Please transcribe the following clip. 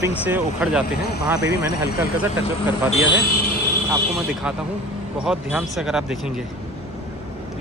से उखड़ जाते हैं, वहाँ पे भी मैंने हल्का हल्का सा टचअप करवा दिया है। आपको मैं दिखाता हूँ बहुत ध्यान से, अगर आप देखेंगे।